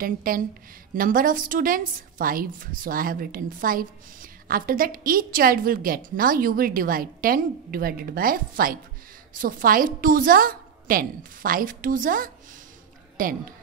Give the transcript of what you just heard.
Written 10. Number of students 5. So I have written 5. After that, each child will get. Now you will divide 10 divided by 5. So 5 twos are 10. 5 twos are 10.